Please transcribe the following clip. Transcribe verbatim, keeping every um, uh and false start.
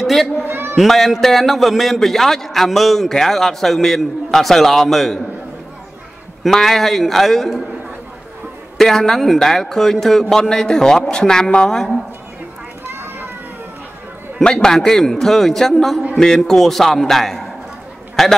ទៀតមែនតែហ្នឹងវាមានប្រយោជន៍ អាមើលក្រៅអត់សូវមាន អត់សូវល្អមើល។ ម៉ែហើយឪផ្ទះហ្នឹងមិនដែលឃើញធ្វើបុណ្យអីទេរាប់ឆ្នាំមកហើយ មិនបានគេមិនធ្វើអញ្ចឹងណោះ មានគួសមដែរ។